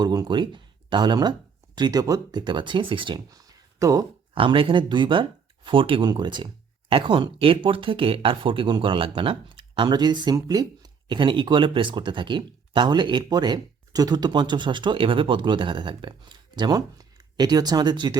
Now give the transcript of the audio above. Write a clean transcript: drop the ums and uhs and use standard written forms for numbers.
গুণ করি তাহলে আমরা তৃতীয় পদ দেখতে পাচ্ছি 16। তো আমরা এখানে দুইবার 4কে গুণ করেছি। এখন এরপর থেকে আর 4কে গুণ করা লাগবে না। আমরা যদি সিম্পলি এখানে ইকুয়ালে প্রেস করতে থাকি তাহলে এরপরে চতুর্থ, পঞ্চম, ষষ্ঠ এভাবে পদগুলো দেখাতে থাকবে। যেমন এটি হচ্ছে আমাদের তৃতীয়।